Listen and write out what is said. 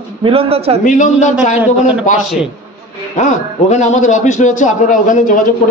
মিলনদার চায়ের দোকানের পাশে। হ্যাঁ, ওখানে আমাদের অফিস রয়েছে, আপনারা ওখানে যোগাযোগ করে।